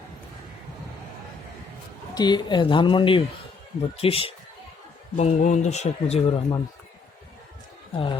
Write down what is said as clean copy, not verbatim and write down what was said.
এটি ধানমন্ডি 32 বঙ্গবন্ধু শেখ মুজিবুর রহমান।